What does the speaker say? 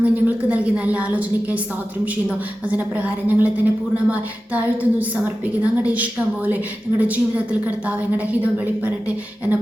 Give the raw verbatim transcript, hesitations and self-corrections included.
അങ്ങ് ഞങ്ങൾക്ക് നൽകിയ നല്ല ആലോചനയ്ക്കായി സ്തോത്രം ചെയ്യുന്നു. വചനപ്രകാരം ഞങ്ങളെ തന്നെ പൂർണ്ണമായി താഴ്ത്തുന്നു, സമർപ്പിക്കുന്നു. അങ്ങയുടെ ഇഷ്ടം പോലെ ഞങ്ങളുടെ ജീവിതത്തിൽ കർത്താവ് ഞങ്ങളുടെ ഹിതം വെളിപ്പെടട്ടെ എന്ന്.